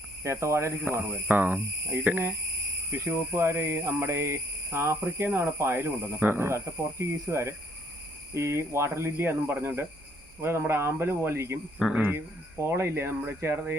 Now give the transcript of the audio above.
ഏത്തവാഴയിലേക്ക് മാറുമായിരുന്നു. ഇതിനെ കൃഷി വകുപ്പുകാർ നമ്മുടെ ഈ ആഫ്രിക്കയിൽ നിന്നാണ് പായൽ കൊണ്ടുവന്നത്. പണ്ട് കാലത്ത് പോർച്ചുഗീസുകാർ ഈ വാട്ടർ ലില്ലി എന്നും പറഞ്ഞുകൊണ്ട് നമ്മുടെ ആമ്പല് പോലെ ഇരിക്കും. ഈ പോളയില്ലേ നമ്മുടെ ചേർന്ന്.